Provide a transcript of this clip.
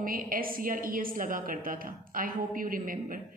में S या ES लगा करता था। I hope you remember.